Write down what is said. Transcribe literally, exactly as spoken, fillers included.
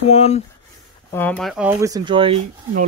One, um, I always enjoy, you know,